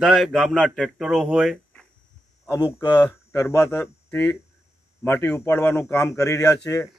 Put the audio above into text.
બધા ગામના ટ્રેક્ટરો હોય, અમુક ટર્બાથી માટી ઉપાડવાનું કામ કરી રહ્યા છે.